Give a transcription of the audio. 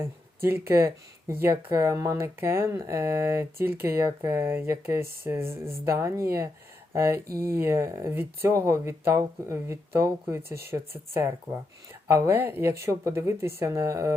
Тільки як манекен, тільки як якесь здання, і від цього відтолкується, що це церква. Але якщо подивитися на